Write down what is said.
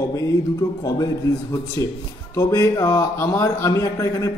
এই দুটো কবে রিলিজ হচ্ছে। তবে আমি একটা এখানে।